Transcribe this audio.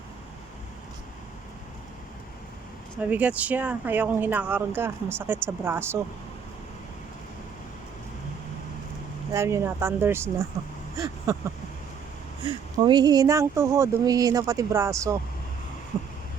Mabigat siya. Ayaw kong hinakarga. Masakit sa braso. Alam niyo na, thunders na. Humihina ang tuhod, humihina pati braso.